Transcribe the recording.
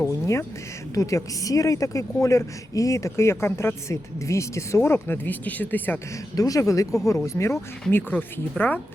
Тут як сірий такий колір і такий як антрацит, 240 на 260, дуже великого розміру, мікрофібра.